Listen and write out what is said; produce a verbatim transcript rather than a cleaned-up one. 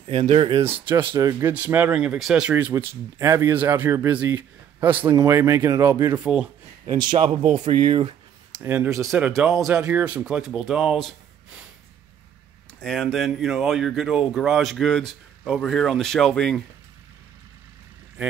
And there is just a good smattering of accessories, which Abby is out here busy hustling away, making it all beautiful and shoppable for you. And there's a set of dolls out here, some collectible dolls. And then, you know, all your good old garage goods over here on the shelving.